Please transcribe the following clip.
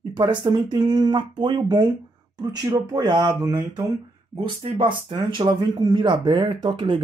E parece também tem um apoio bom para o tiro apoiado, né? Então, gostei bastante. Ela vem com mira aberta, ó que legal.